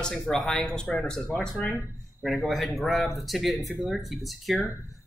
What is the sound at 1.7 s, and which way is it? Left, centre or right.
A man's voice, centre.